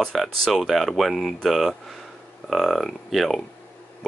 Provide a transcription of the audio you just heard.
so that when the